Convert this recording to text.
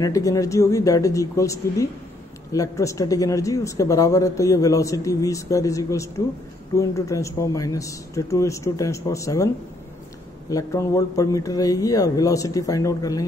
Kinetic energy होगी that is equals to the electrostatic energy, उसके बराबर है। तो ये velocity v square is equals to 2 into 10 power minus 2 is to 10 power 7 electron volt per meter रहेगी। और velocity find out कर लेंगे।